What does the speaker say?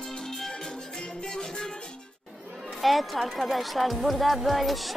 Evet arkadaşlar, burada böyle.